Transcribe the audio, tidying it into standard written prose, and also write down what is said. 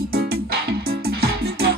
Me go.